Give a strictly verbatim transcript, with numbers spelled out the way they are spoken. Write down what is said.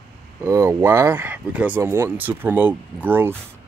Uh, why? Because I'm wanting to promote growth.